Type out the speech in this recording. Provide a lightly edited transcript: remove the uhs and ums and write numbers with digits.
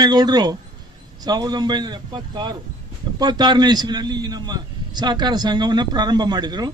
ಗೌಡರು 1976ನೇ ಇಸ್ವಿನಲ್ಲಿ ಈ ನಮ್ಮ ಸಹಕಾರ ಸಂಘವನ್ನು ಪ್ರಾರಂಭ ಮಾಡಿದರು.